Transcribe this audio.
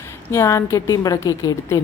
ഞാൻ കെട്ടിയും പിടക്കിയൊക്കെ എടുത്ത്.